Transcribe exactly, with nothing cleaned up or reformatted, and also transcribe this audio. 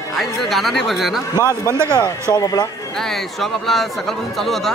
आज सर गाणं नाही बज ना. मग आज बंद का शॉप आपला? नाही, शॉप आपला सकाळपासून चालू होता.